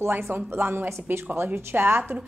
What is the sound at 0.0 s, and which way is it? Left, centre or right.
A woman's voice, right.